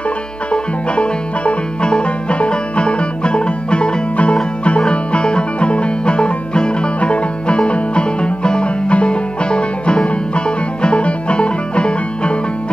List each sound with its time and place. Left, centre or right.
0.5 s music: left